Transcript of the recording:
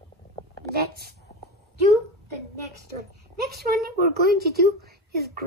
Let's do the next one. Next one we're going to do is